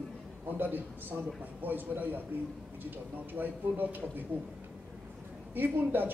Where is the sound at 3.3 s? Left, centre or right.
Right.